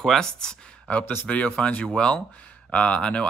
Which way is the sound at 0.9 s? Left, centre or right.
Left.